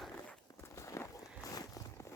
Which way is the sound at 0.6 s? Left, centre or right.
Left.